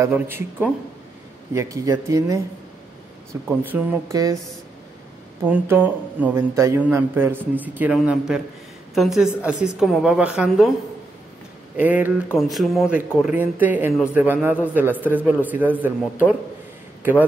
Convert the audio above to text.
Chico, y aquí ya tiene su consumo, que es 0.91 amperes, ni siquiera un amper. Entonces así es como va bajando el consumo de corriente en los devanados de las tres velocidades del motor, que va.